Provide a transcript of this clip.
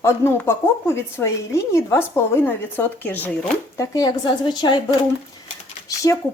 Одну упаковку від своєї лінії 2,5% жиру, таке, як зазвичай беру. Ще